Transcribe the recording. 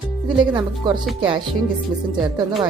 ഇതിലേക്ക് നമുക്ക് കുറച്ച് കാഷ്യൂം കിസ്മിസും ചേർത്ത് ഒന്ന്